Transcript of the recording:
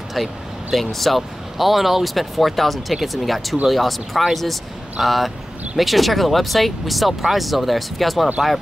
type things. So all in all, we spent 4,000 tickets and we got two really awesome prizes. Make sure to check out the website. We sell prizes over there, so if you guys want to buy a